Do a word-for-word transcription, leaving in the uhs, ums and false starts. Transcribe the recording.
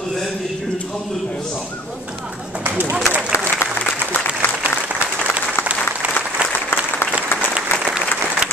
Vingt virgule trente pour cent.